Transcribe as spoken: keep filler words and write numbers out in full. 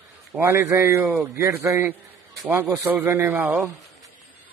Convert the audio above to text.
उहाँले चाहिँ यो गेट चाहिँ उहाँको सौजन्यमा हो।